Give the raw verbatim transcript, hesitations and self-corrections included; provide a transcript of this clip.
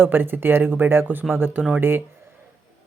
ಪರಿಸ್ಥಿತಿ ಯಾರಿಗೂ ಬೇಡ, ಕುಸುಮ ಗತ್ತು ನೋಡಿ.